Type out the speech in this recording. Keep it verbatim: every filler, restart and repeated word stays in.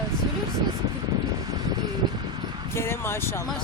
Söylüyorsunuz. Kere maşallah.